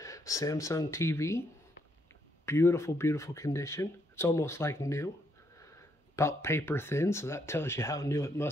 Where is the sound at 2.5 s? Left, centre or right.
Centre.